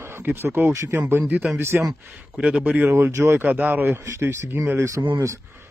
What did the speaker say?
Kaip sakau, šitiem banditam visiem, kurie dabar yra valdžioj, ką daro šitie išsigimėliai su mumis.